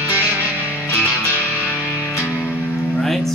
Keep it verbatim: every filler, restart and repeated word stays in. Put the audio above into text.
Right?